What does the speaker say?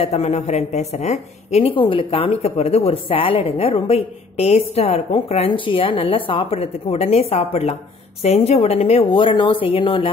லதா மனோகரன் பேசுகிறேன். இன்னைக்கு உங்களுக்கு காமிக்க போகிறது ஒரு சாலடுங்க. ரொம்ப டேஸ்ட்டாக இருக்கும், க்ரன்ச்சியாக நல்லா சாப்பிட்றதுக்கு உடனே சாப்பிடலாம். செஞ்ச உடனே ஊறணும் செய்யணும்.